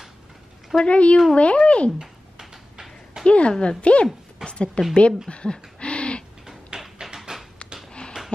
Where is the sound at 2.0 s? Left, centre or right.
Centre.